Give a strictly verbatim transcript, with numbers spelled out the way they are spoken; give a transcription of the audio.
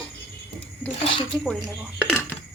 দুটো সিটি করে নেব।